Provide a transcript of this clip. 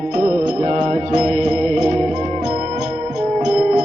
તો જાશે.